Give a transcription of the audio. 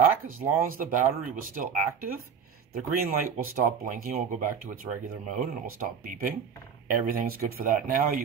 As long as the battery was still active, the green light will stop blinking, will go back to its regular mode, and it will stop beeping. Everything's good for that now. You